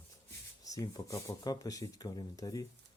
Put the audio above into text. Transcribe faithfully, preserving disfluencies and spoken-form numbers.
Всім пока-пока, пишіть коментарі.